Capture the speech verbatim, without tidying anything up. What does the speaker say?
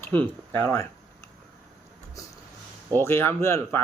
อืมแต่อร่อย โอเคครับเพื่อนฝาก